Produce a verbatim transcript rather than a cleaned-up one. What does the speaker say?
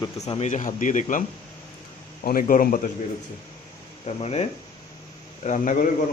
করতেছে। আমি এই যে হাত দিয়ে দেখলাম, অনেক গরম বাতাস বের হচ্ছে, তার মানে রান্নাঘরের গরম।